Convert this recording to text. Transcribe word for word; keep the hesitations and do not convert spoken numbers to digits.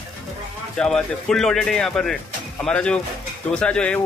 क्या बात है, फुल लोडेड है यहाँ पर। हमारा जो डोसा जो है वो।